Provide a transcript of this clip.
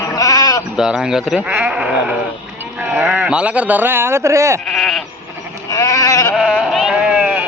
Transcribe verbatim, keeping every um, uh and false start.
ದರ ಹೆಂಗತ್ರಿ ಮಾಲಕರ? ದರ ಆಗತ್ರಿ?